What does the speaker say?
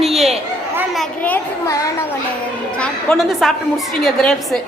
நீயே? நான் கிரேப்ஸ் மரணம் கொண்டு வந்து சாப்பிட்டு முடிச்சிட்டீங்க கிரேப்ஸு.